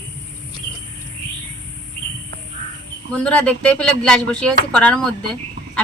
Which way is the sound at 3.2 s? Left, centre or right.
Centre.